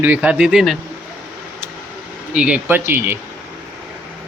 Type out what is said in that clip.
ખાધી હતી ને એ કંઈક પચી જાય.